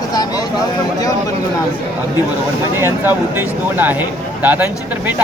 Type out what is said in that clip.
आम्ही जेवण पण घेऊन आलो. अगदी बरोबर. म्हणजे यांचा उद्देश दोन आहे. दादांची तर भेट.